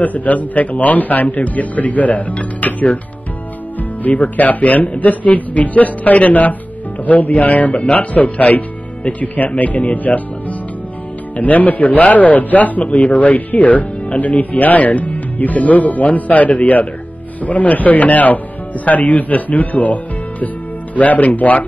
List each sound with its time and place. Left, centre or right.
0.0 s speech: left
4.0 s speech: left
11.3 s speech: left